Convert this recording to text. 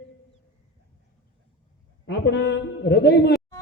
આપણા હૃદયમાં.